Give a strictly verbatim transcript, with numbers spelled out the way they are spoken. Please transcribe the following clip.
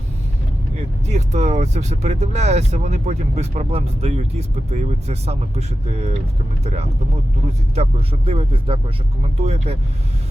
І ті, хто це все передивляється, вони потім без проблем здають іспити, і ви це саме пишете в коментарях. Тому, друзі, дякую, що дивитесь, дякую, що коментуєте.